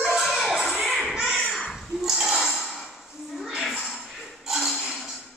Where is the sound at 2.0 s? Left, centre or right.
Centre.